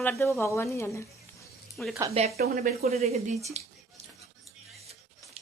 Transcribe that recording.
দেবো ভগবানই জানে। ব্যাগটা ওখানে বের করে রেখে দিয়েছি।